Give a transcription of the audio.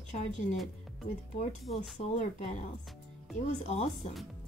Charging it with portable solar panels. It was awesome.